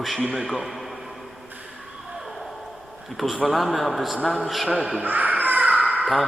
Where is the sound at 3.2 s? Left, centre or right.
Centre.